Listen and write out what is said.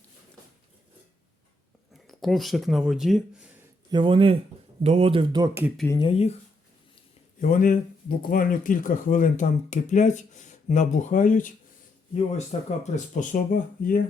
В ковшик на воді, і вони доводив до кипіння їх. І вони буквально кілька хвилин там киплять, набухають. І ось така приспособа є.